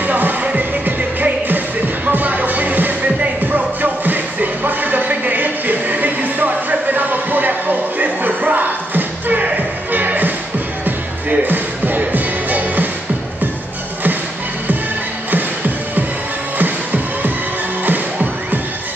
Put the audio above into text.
The hard-headed nigga that can't listen. My motto is, if it ain't broke, don't fix it. My trigger finger itching. If you start tripping, I'ma pull that 4-5 and ride. Yeah.